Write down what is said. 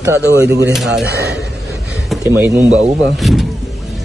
Tá doido, gurizada. Tem aí num baúba.